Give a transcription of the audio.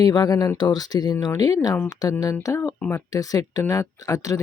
ಇವಾಗ ನಾನು ತೋರಿಸ್ತಿದ್ದೀನಿ ನೋಡಿ, ನಾವು ತಂದಂಥ ಮತ್ತೆ ಸೆಟ್ಟನ್ನ ಹತ್ರದಿಂದ.